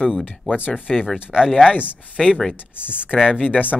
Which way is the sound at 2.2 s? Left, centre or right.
Centre.